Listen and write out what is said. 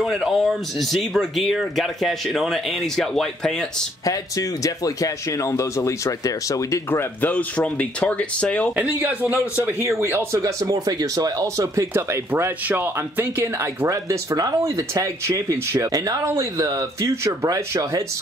Jointed arms, zebra gear, got to cash in on it, and he's got white pants. Had to definitely cash in on those Elites right there. So we did grab those from the Target sale. And then you guys will notice over here, we also got some more figures. So I also picked up a Bradshaw. I'm thinking I grabbed this for not only the Tag Championship and not only the future Bradshaw head